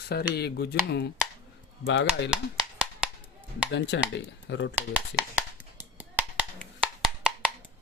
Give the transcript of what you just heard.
ఒకసారి ఈ గుజ్జును బాగా ఇలా దంచండి రోట్లో వేసి.